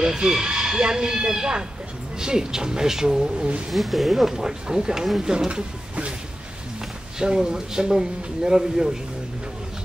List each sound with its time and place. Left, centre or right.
0.0 s speech: centre
3.7 s speech: centre
7.2 s speech: centre